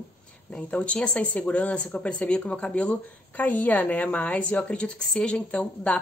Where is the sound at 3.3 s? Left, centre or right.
Left.